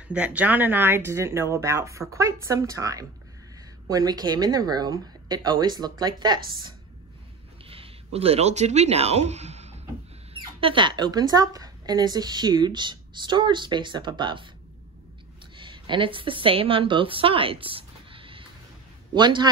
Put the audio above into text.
that John and I didn't know about for quite some time. When we came in the room, it always looked like this. Little did we know that that opens up and is a huge storage space up above. And it's the same on both sides. One time.